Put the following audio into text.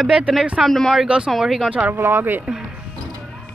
I bet the next time Damari goes somewhere, he gonna try to vlog it.